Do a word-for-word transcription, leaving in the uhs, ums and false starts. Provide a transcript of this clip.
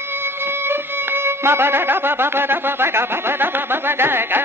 Ma pa da da pa pa pa da pa pa ga pa pa da pa pa pa ga ga.